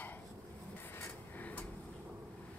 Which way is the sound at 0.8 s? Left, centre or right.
Left.